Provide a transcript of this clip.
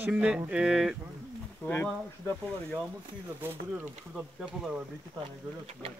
Şimdi Sulama şu depoları yağmur suyuyla dolduruyorum. Şurada depolar var, bir iki tane görüyorsunuz.